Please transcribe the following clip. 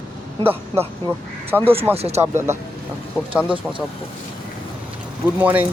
இந்தா இந்தா, இங்கோ சந்தோஷமாக சாப்பிடு. இந்தா போ, சந்தோஷமாக சாப்பிட்டு. Good morning.